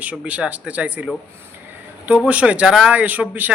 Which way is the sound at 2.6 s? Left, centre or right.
Centre.